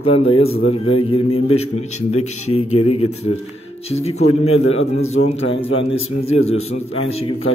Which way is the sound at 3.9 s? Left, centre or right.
Left.